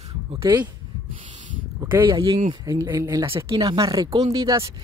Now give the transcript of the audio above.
¿Ok? Ok, ahí en las esquinas más recónditas.